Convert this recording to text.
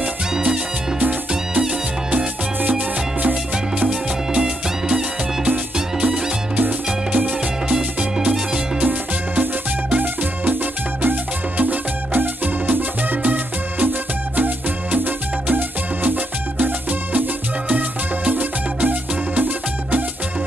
(no speech)